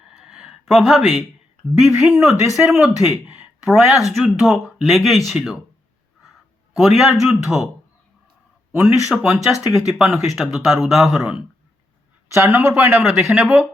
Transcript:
প্রভাবে বিভিন্ন দেশের মধ্যে প্রয়াস যুদ্ধ লেগেই ছিল। কোরিয়ার যুদ্ধ 1950 থেকে 53 খ্রিস্টাব্দ তার উদাহরণ। 4 নম্বর পয়েন্ট আমরা দেখে নেব।